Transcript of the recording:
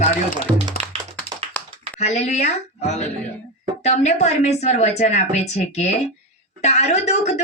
તાળીઓ પાડીએ. Hallelujah. Hallelujah. તમને પરમેશ્વર વચન આપે છે કે તારું દુઃખ.